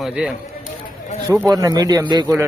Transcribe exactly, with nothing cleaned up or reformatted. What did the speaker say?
છે. સુપર ને મીડિયમ બે ક્વોલિટી.